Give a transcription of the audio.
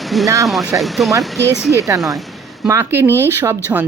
না মশাই, তোমার কেসই এটা নয়, মাকে নিয়েই সব ঝঞ্ঝাট।